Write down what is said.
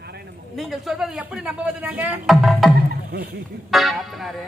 நீங்கள் சொல்வதை எப்படி நம்புவது நாங்க? நாத்தனாரே.